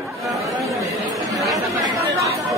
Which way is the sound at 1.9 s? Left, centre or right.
Right.